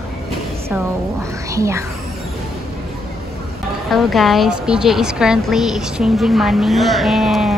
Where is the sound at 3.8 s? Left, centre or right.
Centre.